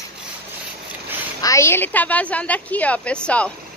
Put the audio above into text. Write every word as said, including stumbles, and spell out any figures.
Aí ele tá vazando aqui, ó, pessoal.